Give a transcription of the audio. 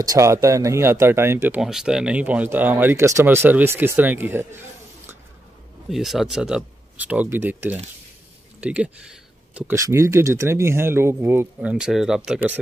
अच्छा आता है, नहीं आता, टाइम पे पहुंचता है, नहीं पहुंचता, हमारी कस्टमर सर्विस किस तरह की है, ये साथ साथ आप स्टॉक भी देखते रहें, ठीक है। तो कश्मीर के जितने भी हैं लोग वो उनसे राब्ता कर सकते।